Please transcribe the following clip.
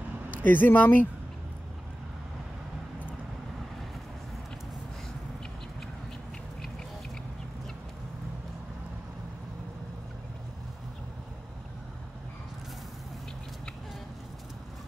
Easy, mommy.